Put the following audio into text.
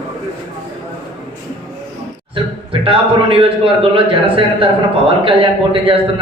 అసలు పిఠాపురం నియోజకవర్గంలో జనసేన తరఫున పవన్ కళ్యాణ్ పోటీ చేస్తున్నారు.